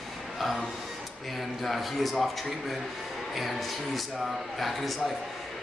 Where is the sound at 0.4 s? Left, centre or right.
Centre.